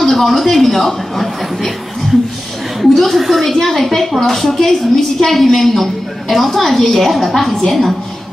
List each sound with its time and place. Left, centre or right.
0.0 s a woman's voice: centre